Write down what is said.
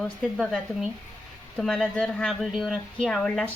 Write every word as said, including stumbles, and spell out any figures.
व्यवस्थित बघा तुम्ही. तुम्हाला जर हा व्हिडिओ नक्की आवडला.